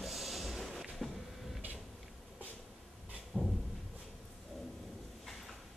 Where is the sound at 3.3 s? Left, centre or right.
Centre.